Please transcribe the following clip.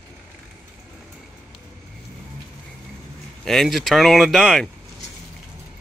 And you turn on a dime.